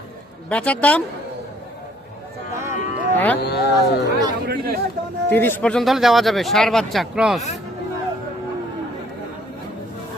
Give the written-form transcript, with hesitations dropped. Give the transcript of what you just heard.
বেচার দাম? হ্যাঁ, 30 পর্যন্ত হলে দেওয়া যাবে। ষাঁড় বাচ্চা ক্রস।